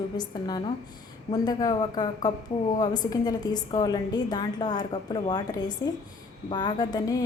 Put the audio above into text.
చూపిస్తున్నాను. ముందుగా ఒక కప్పు అవిసె గింజలు తీసుకోవాలండి. దాంట్లో 6 కప్పులు వాటర్ వేసి బాగా దాన్ని.